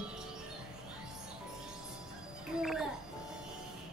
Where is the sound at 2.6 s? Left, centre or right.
Centre.